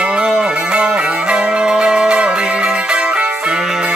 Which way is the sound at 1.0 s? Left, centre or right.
Right.